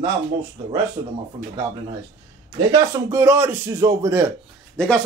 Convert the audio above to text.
Now most of the rest of them are from the Goblinhaus. They got some good artists over there. They got